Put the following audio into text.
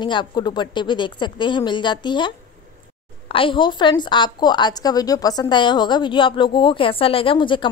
आपको दुपट्टे पे देख सकते हैं मिल जाती है। I hope friends आपको आज का वीडियो पसंद आया होगा। वीडियो आप लोगों को कैसा लगा मुझे।